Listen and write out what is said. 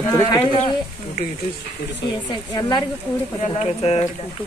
ಹಳ್ಳಿ ಎಲ್ಲರಿಗೂ ಕೂಡಿ ಕೊಟ್ಟಿದ್ದಾರೆ.